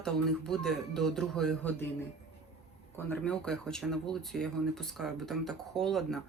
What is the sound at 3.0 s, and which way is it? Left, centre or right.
Speech, centre.